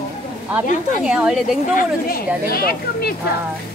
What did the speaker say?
아, 빈통이에요. 원래 냉동으로 주시죠, 냉동. 조금 있어. 아.